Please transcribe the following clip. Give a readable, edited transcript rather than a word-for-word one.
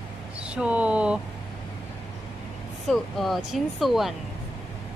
โชว์ ชิ้นส่วน